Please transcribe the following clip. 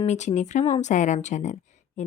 Me Chinni from Om Sairam channel.